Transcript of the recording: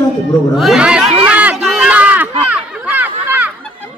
한테 물어보라고? 네, 누나, 누나.